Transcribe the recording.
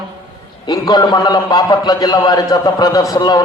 ఇంకొల్లు మండలం బాపట్ల జిల్లా వారి జత ప్రదర్శనలో.